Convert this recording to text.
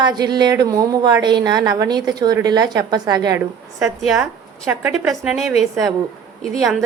జిల్లేడు మోమువాడైన నవనీత చోరుడిలా చెప్పసాగాడు. సత్యా! చక్కటి ప్రశ్ననే వేశావు. ఇది.